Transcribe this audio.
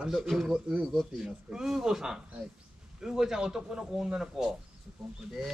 ウーゴ、ウーゴって言います。ウーゴさん。はい。ウーゴちゃん、男の子、女の子。男の子で。